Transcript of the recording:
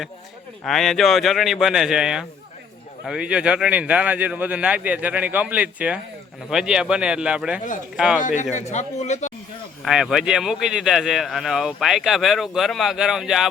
અહીંયા જો ચટણી બને છે અહીંયા. હવે જો ચટણી ને ધાણા જીરું બધું નાખી દે, ચટણી કમ્પ્લીટ છે અને ભજીયા બને એટલે આપણે ખાવા બે જવાનું. અહીંયા ભજીયા મૂકી દીધા છે અને હવે પાયકા ફેરું ગરમા ગરમ જો આ.